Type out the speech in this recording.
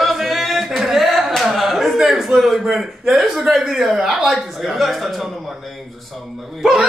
Man. Yeah. His name is literally Brandon. Yeah, this is a great video. I like this guy. We gotta start telling them our names or something. Like,